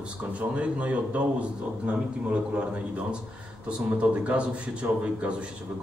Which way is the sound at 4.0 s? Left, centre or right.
Centre.